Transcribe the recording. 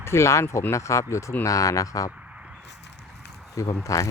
ที่ร้านผมนะครับ อยู่ทุ่งนานะครับ ที่ผมถ่ายให้